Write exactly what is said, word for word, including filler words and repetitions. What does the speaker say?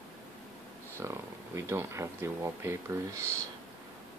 So we don't have the wallpapers.